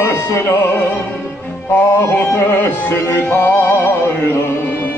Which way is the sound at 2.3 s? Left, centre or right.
Left.